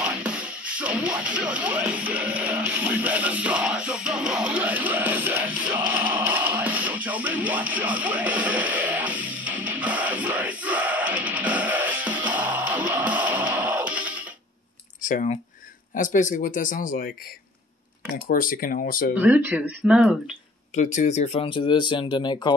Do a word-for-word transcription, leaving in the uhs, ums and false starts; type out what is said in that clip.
So what should we fear? We bear the scars of the lonely risen sun. So tell me, what should we fear? Everything is hollow. So that's basically what that sounds like. And of course, you can also Bluetooth mode. Bluetooth your phone to this and to make calls.